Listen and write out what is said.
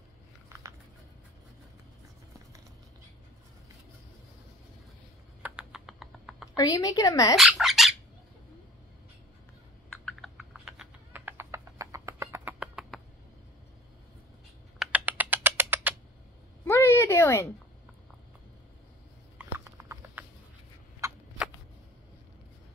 Are you making a mess? What are you doing?